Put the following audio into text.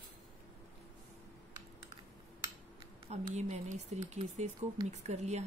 अब ये मैंने इस तरीके से इसको मिक्स कर लिया।